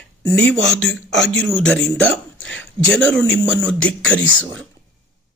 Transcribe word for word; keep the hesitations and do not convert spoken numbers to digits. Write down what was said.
ನೀವಾದು ಆಗಿರುವುದರಿಂದ ಜನರು ನಿಮ್ಮನ್ನು ಧಿಕ್ಕರಿಸುವರು.